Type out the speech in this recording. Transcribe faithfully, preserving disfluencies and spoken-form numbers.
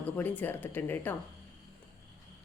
പൊടിയും ചേർത്തിട്ടുണ്ട് കേട്ടോ.